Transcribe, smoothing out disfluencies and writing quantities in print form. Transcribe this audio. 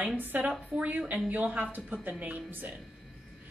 Set up for you, and you'll have to put the names in.